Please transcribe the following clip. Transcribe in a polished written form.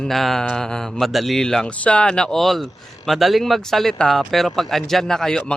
Na madali lang. Sana all. Madaling magsalita, pero pag andyan na kayo, mga